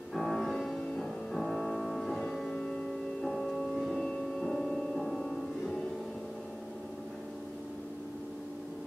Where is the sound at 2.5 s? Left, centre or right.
Centre.